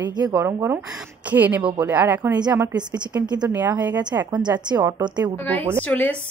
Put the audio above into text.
গিয়ে গরম গরম খেয়ে নেবো বলে। আর এখন এই যে আমার ক্রিসপি চিকেন কিন্তু নেওয়া হয়ে গেছে, এখন যাচ্ছি অটোতে উঠবো বলে। চলে।